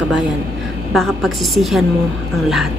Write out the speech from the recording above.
Kabayan, baka pagsisihan mo ang lahat.